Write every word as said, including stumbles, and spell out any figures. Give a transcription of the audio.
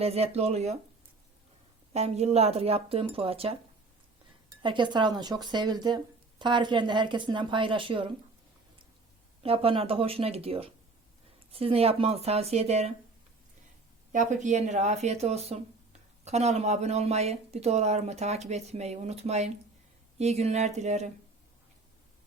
Lezzetli oluyor. Ben yıllardır yaptığım poğaça. Herkes tarafından çok sevildi. Tariflerini de herkesinden paylaşıyorum. Yapanlar da hoşuna gidiyor. Sizin de yapmanızı tavsiye ederim. Yapıp yiyenlere afiyet olsun. Kanalıma abone olmayı, videolarımı takip etmeyi unutmayın. İyi günler dilerim.